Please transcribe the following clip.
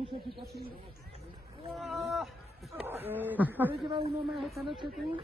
Si quieres llevar uno más esta noche tú.